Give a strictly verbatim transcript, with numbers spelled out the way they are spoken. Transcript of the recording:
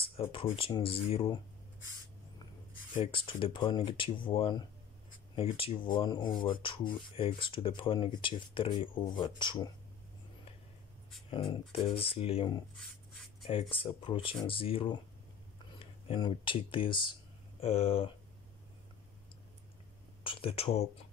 Approaching zero, x to the power negative one, negative one over two, x to the power negative three over two. And there's lim x approaching zero, and we take this uh, to the top.